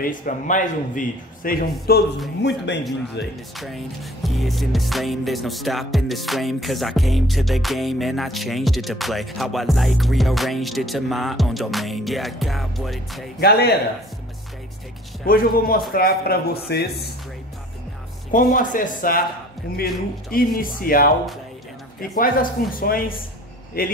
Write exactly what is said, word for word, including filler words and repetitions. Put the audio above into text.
Para mais um vídeo. Sejam todos muito bem-vindos aí. Years in this lane, there's no stopping this flame, 'cause I came to the game and I changed it to play how I like, rearranged it to my own domain. Yeah, I got what it takes. Galera, hoje eu vou mostrar para vocês como acessar o menu inicial e quais as funções ele.